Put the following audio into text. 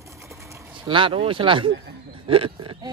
Salad, ô, salad.